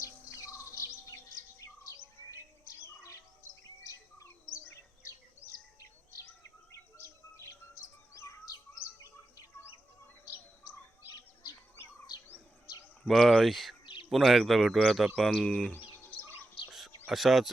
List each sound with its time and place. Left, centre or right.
0.0 s insect: left
5.4 s a sound: centre
6.2 s bird vocalization: left
13.1 s speech: centre
13.8 s bird: left
14.1 s speech: centre
15.7 s bird: centre
17.1 s speech: centre